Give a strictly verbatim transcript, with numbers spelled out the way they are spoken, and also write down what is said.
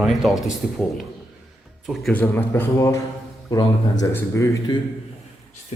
Qranit altı istipoldur. Çox gözəl mətbəxi var. Buranın pəncərəsi böyükdür.